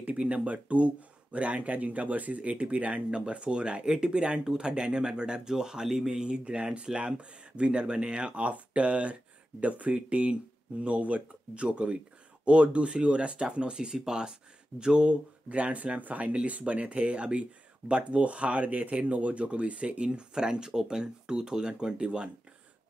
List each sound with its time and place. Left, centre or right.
0.0 s speech: right
15.4 s speech: right